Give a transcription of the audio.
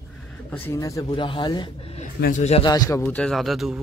पसीने से बुरा हाल है। मैंने सोचा था आज कबूतर ज़्यादा धूप।